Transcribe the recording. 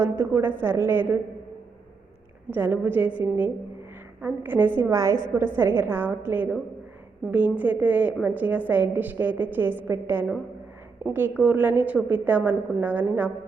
గొంతు కూడా సరిలేదు, జలుబు చేసింది, అందుకనేసి వాయిస్ కూడా సరిగా రావట్లేదు. బీన్స్ అయితే మంచిగా సైడ్ డిష్కి అయితే చేసి పెట్టాను. ఇంక ఈ కూరలన్నీ చూపిద్దాం అనుకున్నా కానీ నా